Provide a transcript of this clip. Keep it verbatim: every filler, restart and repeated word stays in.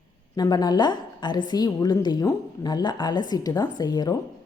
நம்ம நல்லா அரிசி உளுந்தையும் நல்லா அலசிட்டு தான் செய்கிறோம்.